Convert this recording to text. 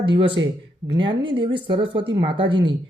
દિવસે જ્ઞાનની દેવી સરસ્વતી માતાજીની.